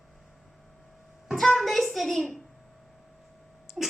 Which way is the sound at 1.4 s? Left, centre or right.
Centre.